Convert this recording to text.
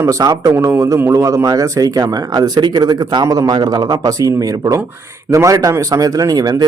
நம்ம சாப்பிட்ட உணவு வந்து முழுவதுமாக செரிக்காமல் அது செரிக்கிறதுக்கு தாமதமாகிறதால தான் பசியின்மை ஏற்படும். இந்த மாதிரி சமயத்தில் நீங்கள் வெந்தய